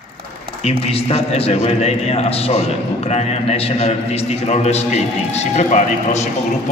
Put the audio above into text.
In pista esegue Lenia Assol, Ukrainian National Artistic Roller Skating. Si prepara il prossimo gruppo.